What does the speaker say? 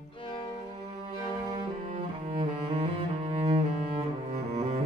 (no speech)